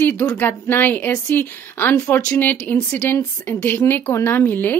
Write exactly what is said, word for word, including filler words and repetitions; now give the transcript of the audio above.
दुर्घटनाएं, ऐसी unfortunate incidents देखने को ना मिले।